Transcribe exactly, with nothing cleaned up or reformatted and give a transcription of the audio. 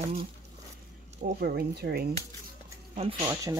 Um, overwintering, unfortunately.